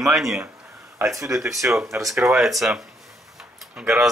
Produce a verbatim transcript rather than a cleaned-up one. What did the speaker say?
Внимание, отсюда это все раскрывается гораздо.